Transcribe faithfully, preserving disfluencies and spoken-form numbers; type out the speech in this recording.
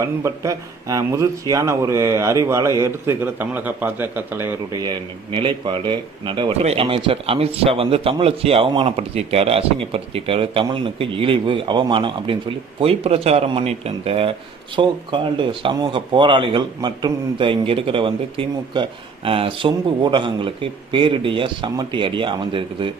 பண்பட்ட அஹ், முதிர்ச்சியான ஒரு அறிவால் எடுத்துக்கிற தமிழக பாஜக தலைவருடைய நிலைப்பாடு, நடவடிக்கை. அமைச்சர் அமித்ஷா வந்து தமிழச்சியை அவமானப்படுத்திட்டாரு, அசிங்கப்படுத்திட்டாரு, தமிழனுக்கு இழிவு, அவமானம் அப்படின்னு சொல்லி பொய் பிரச்சாரம் பண்ணிட்டு இருந்த சோ கால்டு சமூக போராளிகள் மற்றும் இந்த இங்கே இருக்கிற வந்து திமுக அஹ், சொம்பு ஊடகங்களுக்கு பேரிடிய சம்மட்டி அடியாக அமைஞ்சிருக்குது.